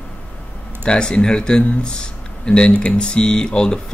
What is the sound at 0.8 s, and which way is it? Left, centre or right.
Speech, centre.